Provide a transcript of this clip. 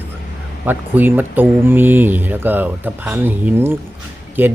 วัดคุยมะตูมมี แล้วก็ตะพานหิน เจ